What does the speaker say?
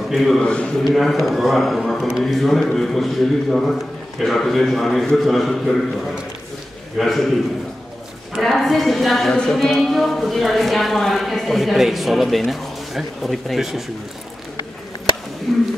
Partendo dalla cittadinanza, ha trovato una condivisione con il Consiglio di zona che rappresenta un'amministrazione sul territorio. Grazie a tutti. Grazie, se ci lascia il documento, così lo leghiamo alla richiesta. Ho ripreso, va bene? Ho ripreso. Sì.